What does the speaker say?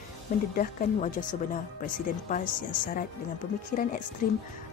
Mendedahkan wajah sebenar Presiden PAS yang sarat dengan pemikiran ekstrim.